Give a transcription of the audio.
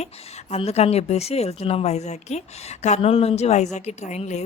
అందుకని చెప్పేసి వెళ్తున్నాం వైజాగ్కి. కర్నూలు నుంచి వైజాగ్కి ట్రైన్ లేదు.